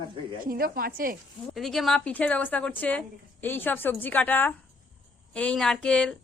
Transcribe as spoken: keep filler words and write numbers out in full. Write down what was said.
Kilo পাঁচে। এদিকে মা পিঠের ব্যবস্থা করছে, এই সব সবজি কাটা, এই নারকেল।